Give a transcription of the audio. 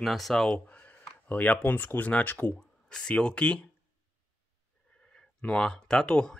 Jedná sa o japonskú značku Silky. No a táto